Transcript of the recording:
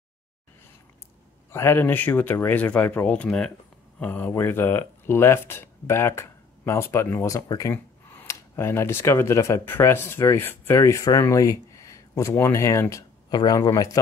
I had an issue with the Razer Viper Ultimate where the left back mouse button wasn't working. And I discovered that if I pressed very, very firmly with one hand around where my